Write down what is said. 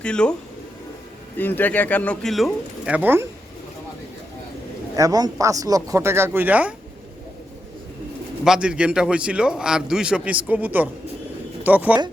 Kilo, intact 51 kilo এবং 5 লক্ষ টাকা কইরা বাজির গেমটা হয়েছিল। আর 200 পিস কবুতর তখন।